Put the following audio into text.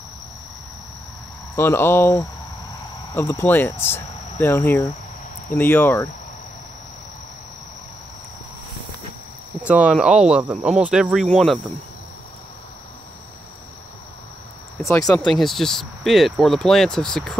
On all of the plants down here in the yard. It's on all of them, almost every one of them. It's like something has just spit, or the plants have secreted.